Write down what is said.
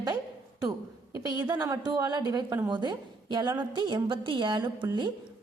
By 2. இப்போ இதை நம்ம 2ஆல் டிவைட் பண்ணும்போது 787.